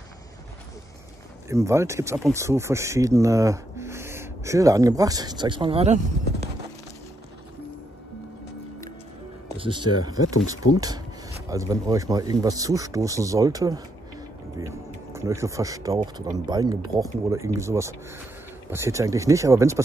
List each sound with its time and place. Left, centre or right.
1.5 s speech: centre
9.6 s speech: centre
10.2 s speech: left
10.5 s speech: centre
15.1 s speech: centre